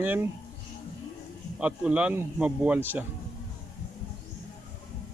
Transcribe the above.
At ulan, mabuwal siya.